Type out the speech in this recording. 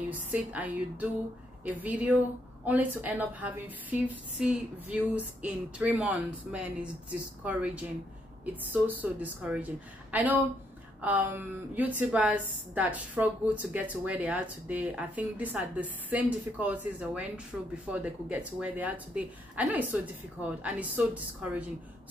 You sit and you do a video only to end up having 50 views in 3 months. Man, it's discouraging. It's so, so discouraging. I know YouTubers that struggle to get to where they are today, I think these are the same difficulties they went through before they could get to where they are today. I know it's so difficult and it's so discouraging.